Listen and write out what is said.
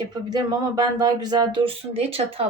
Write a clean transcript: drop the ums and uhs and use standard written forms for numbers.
Yapabilirim ama ben daha güzel dursun diye çatal.